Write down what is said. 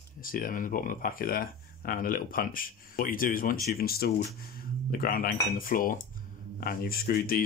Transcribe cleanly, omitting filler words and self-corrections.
You see them in the bottom of the packet there, and a little punch. What you do is once you've installed the ground anchor in the floor and you've screwed these